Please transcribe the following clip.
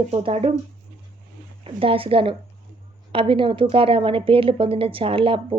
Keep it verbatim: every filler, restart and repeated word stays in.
పోతాడు. దాసగణు, అభినవ తుకారాం అనే పేర్లు పొందిన చాలా.